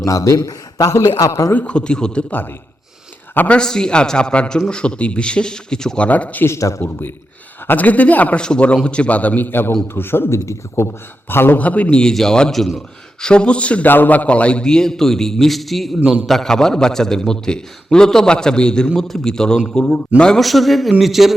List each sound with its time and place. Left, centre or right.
0.0 s a man's voice: left
1.5 s a man's voice: centre
3.3 s a man's voice: left
3.6 s a man's voice: centre
6.0 s a man's voice: left
6.6 s a man's voice: left
7.7 s a man's voice: left
11.3 s a man's voice: left
11.6 s a man's voice: left; by 12.7 s centre
13.2 s a man's voice: centre
13.8 s a man's voice: left; by 20.4 s centre
20.4 s a man's voice: centre